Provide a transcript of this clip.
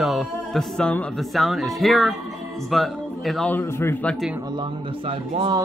So the sum of the sound is here, but it's all reflecting along the side wall.